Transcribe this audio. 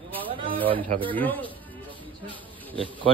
बंगाल छत की। एक।